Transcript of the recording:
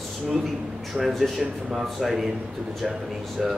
Smoothly transition from outside in to the Japanese.